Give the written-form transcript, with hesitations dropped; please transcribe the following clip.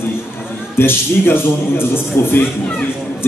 Der Schwiegersohn unseres Propheten.